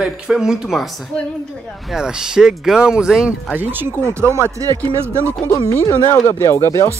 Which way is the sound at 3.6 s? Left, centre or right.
Right.